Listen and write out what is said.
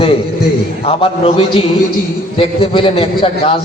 আমার নবীজি দেখতে পেলেন একটা গাছ।